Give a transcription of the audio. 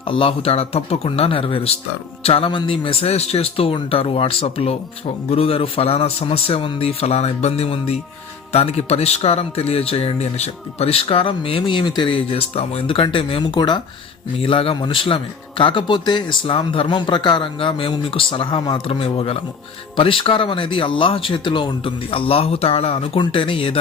అల్లాహు తాలా తప్పకుండా నెరవేరుస్తారు. చాలామంది మెసేజ్ చేస్తూ ఉంటారు వాట్సాప్లో, గురుగారు ఫలానా సమస్య ఉంది, ఫలానా ఇబ్బంది ఉంది, దానికి పరిష్కారం తెలియజేయండి అని చెప్పి. పరిష్కారం మేము ఏమి తెలియజేస్తాము, ఎందుకంటే మేము కూడా మీలాగా మనుషులమే. కాకపోతే ఇస్లాం ధర్మం ప్రకారంగా మేము మీకు సలహా మాత్రం ఇవ్వగలము. పరిష్కారం అనేది అల్లాహ్ చేతిలో ఉంటుంది. అల్లాహు తాలా అనుకుంటేనే ఏదైనా.